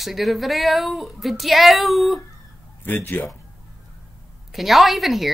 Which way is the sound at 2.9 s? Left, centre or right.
Left.